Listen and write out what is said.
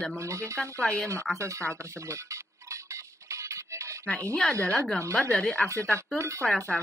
Dan memungkinkan klien mengakses file tersebut. Nah, ini adalah gambar dari arsitektur file.